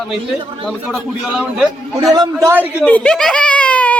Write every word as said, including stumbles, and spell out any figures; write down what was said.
സമയത്ത് നമുക്കിവിടെ കുടിവെള്ളമുണ്ട്. കുടിവെള്ളം ഇതായിരിക്കുന്നു.